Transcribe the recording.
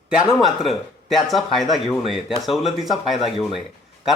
त्यानं मात्र त्याचा फायदा घेऊ नये, त्या सवलतीचा फायदा घेऊ नये. कारण